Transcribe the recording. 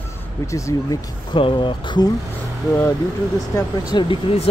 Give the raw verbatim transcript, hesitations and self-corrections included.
which is you make it uh, cool uh, due to this temperature decrease.